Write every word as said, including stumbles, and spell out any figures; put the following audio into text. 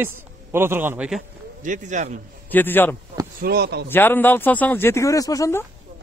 Боло турганы, байке? Жети жарым. Жети жарым. Сурап атабыз. Жарымды алып салсаңыз, жетиге бересизби ошондо?